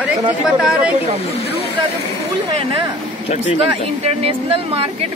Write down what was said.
और एक चीज बता रहे हैं कि कुदरू का जो फूल है ना, उसका इंटरनेशनल मार्केट।